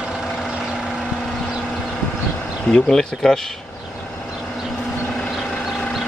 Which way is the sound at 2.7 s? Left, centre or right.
Centre.